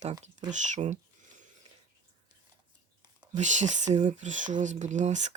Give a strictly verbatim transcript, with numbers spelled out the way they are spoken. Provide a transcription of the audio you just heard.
Так, і прошу. Вищі сили, прошу вас, будь ласка.